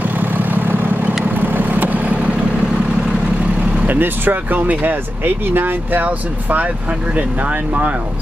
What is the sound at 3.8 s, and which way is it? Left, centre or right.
Speech, right.